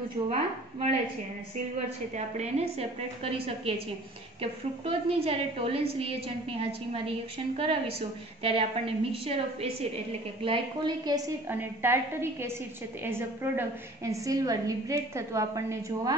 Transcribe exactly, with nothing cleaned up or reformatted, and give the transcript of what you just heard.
જોવા મળે છે અને સિલ્વર છે તે આપણે એને સેપરેટ કરી શકીએ છીએ કે ફ્રુક્ટોઝની જ્યારે ટોલેન્સ રિએજન્ટની હાજરીમાં રિએક્શન કરાવીશું ત્યારે આપણને mixture of acid એટલે કે ગ્લાયકોલિક એસિડ અને ટાર્ટરિક એસિડ છે તે as a product and silver liberate થતું આપણને જોવા.